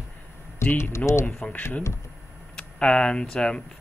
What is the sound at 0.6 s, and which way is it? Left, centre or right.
Speech, left.